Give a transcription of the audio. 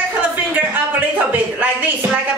Second finger up a little bit, like this, like a